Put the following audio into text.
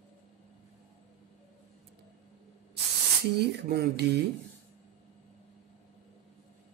C এবং D.